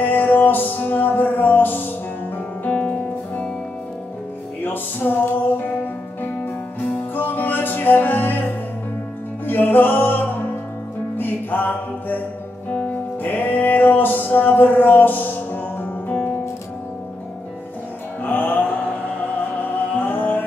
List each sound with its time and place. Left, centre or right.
0.0 s music: left
2.7 s music: left
4.6 s music: left
7.2 s music: left
18.2 s music: left
20.0 s music: left